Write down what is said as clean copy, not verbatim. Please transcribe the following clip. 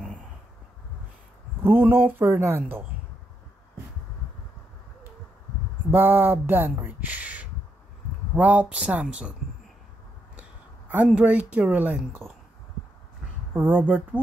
Bruno Fernando, Bob Dandridge, Ralph Sampson, Andrei Kirilenko, Robert.